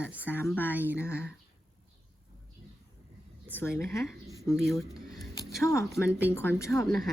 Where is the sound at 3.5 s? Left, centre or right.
Centre.